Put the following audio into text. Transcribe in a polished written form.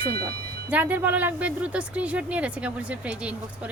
সুন্দর। যাদের ভালো লাগবে দ্রুত স্ক্রিনশট নিয়ে রেসিকা বুটিক্সের পেজে ইনবক্স করে।